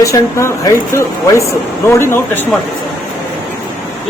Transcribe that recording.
ಪೇಷಂಟ್ನ height, ವಯಸ್ಸು ನೋಡಿ ನಾವು ಟೆಸ್ಟ್ ಮಾಡ್ತೀವಿ ಸರ್.